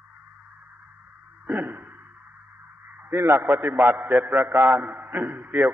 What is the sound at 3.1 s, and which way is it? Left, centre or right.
Speech, right.